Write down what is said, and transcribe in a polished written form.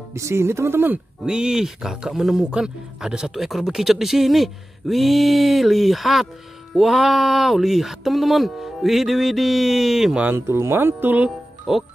Di sini teman-teman. Wih, kakak menemukan ada satu ekor bekicot di sini. Wih, lihat. Wow, lihat teman-teman. Widih, widih, mantul-mantul.